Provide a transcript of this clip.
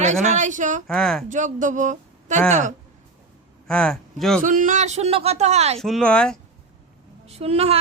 এখানে? 250। হ্যাঁ। যোগ দেবো, তাই তো? হ্যাঁ, যোগ। শূন্য আর শূন্য কত হয়? শূন্য হয়। শূন্য হয়।